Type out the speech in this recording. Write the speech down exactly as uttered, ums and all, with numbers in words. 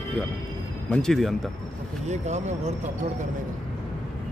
ఇవాళ మంచిది అంతా. ये काम है वर्थ अपलोड करने का।